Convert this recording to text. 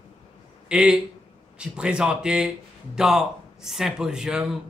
e ti prezante dan sinpoziom.